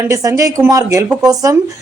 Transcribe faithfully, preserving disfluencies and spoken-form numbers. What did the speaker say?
బండి సంజయ్ కుమార్ గెలుపు కోసం.